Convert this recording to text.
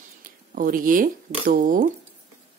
और ये 2।